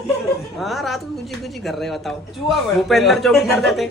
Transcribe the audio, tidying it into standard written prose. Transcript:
हाँ रात को गुची गुची कर रहे, बताओ। भूपेंद्र चौकी कर देते।